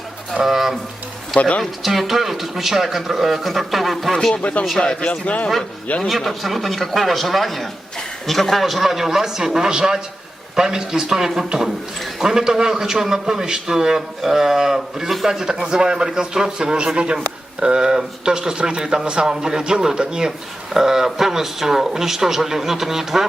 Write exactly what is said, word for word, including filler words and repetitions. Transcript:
Э, По дан- этой территории, тут включая контр- э, контрактовую площадь, Кто об этом знает? Я включая гостиный двор, знаю об этом? Я не но нет знаю. Абсолютно никакого желания, никакого желания у власти уважать памятники истории и культуры. Кроме того, я хочу вам напомнить, что э, в результате так называемой реконструкции мы уже видим э, то, что строители там на самом деле делают. Они э, полностью уничтожили внутренний двор.